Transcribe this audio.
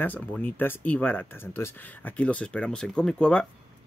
Bonitas y baratas. Entonces aquí los esperamos en Comicueva.